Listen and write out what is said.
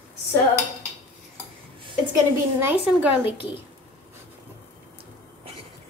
So it's gonna be nice and garlicky.